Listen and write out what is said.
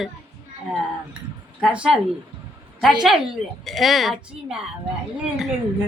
கசாவி கசாவி இல்லை. சீனா.